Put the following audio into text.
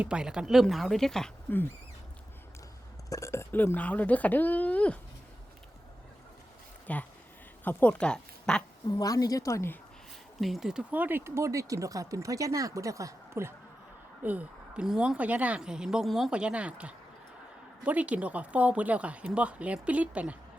ไปแล้วกันเริ่มหนาวเลยเด้อค่ะ เริ่มหนาวแล้วเด้อค่ะเด้อ จ้ะ ข้าวโพดก็ตัดเมื่อวานนี้เจ้าตอนนี้ นี่แต่พอได้บ่ได้กินดอกค่ะ เป็นพญานาคเบิดแล้วค่ะพูดล่ะ เออ เป็นงวงพญานาคค่ะเห็นบ่งวงพญานาคจ้ะ บ่ได้กินดอกค่ะฟอเบิดแล้วค่ะ เห็นบ่แหลมปิลิตไปน่ะ